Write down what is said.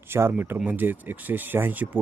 4 metre म्हणजेच 186 फूट.